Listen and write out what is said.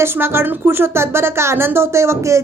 चष्मा काढून खुश होतात बरं का, आनंद होतोय वकील.